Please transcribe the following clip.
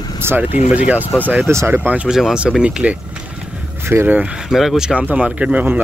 3:30 बजे के आसपास आए थे, 5:30 बजे वहाँ से अभी निकले। फिर मेरा कुछ काम था मार्केट में, हम।